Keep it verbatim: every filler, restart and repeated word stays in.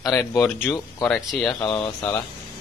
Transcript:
Red Borju, koreksi ya kalau salah.